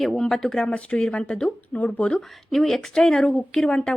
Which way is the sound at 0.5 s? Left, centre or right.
Left.